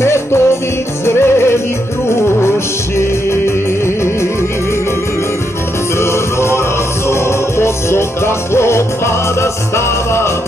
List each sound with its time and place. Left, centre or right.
0.0 s music: left
3.8 s music: left
5.9 s music: left